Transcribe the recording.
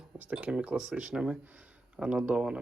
Ось такими класичними анодованими.